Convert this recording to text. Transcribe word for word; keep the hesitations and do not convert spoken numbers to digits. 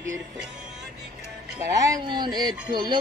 Beautiful. But I want it to look.